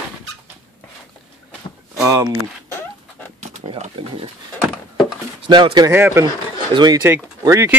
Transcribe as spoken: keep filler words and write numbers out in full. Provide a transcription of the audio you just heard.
Um, let me hop in here. So now what's gonna happen is when you take, where are your keys?